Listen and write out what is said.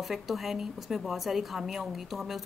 Perfect तो है नहीं, उसमें बहुत सारी खामियां होंगी, तो हमें।